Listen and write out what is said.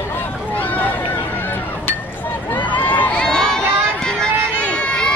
Come on, guys, be ready.